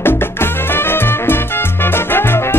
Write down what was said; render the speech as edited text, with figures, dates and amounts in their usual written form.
(no speech)